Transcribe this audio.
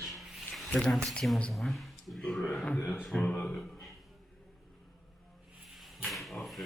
Dur ben tutayım o zaman. Dur herhalde ya, sonra yapar. Aferin.